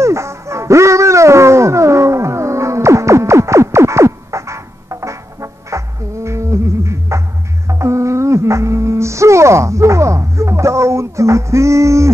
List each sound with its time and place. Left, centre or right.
0.0 s music: right